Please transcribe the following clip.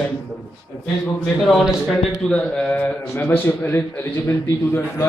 And Facebook later on expanded to the membership eligibility to the employees.